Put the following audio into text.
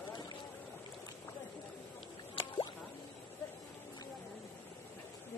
(no speech)